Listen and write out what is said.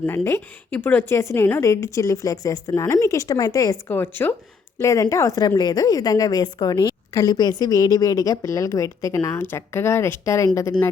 ఇప్పుడు వచ్చేసి నేను red chilli flakes వేస్తున్నాను. మీకు ఇష్టమైతే వేసుకోవచ్చు, లేదంటే అవసరం లేదు. ఈ విధంగా వేసుకొని కలిపేసి వేడి వేడిగా పిల్లలకి పెడితే కన్నా చక్కగా రెస్టారెంట్లో తిన్న.